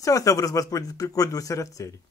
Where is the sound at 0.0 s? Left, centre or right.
Left.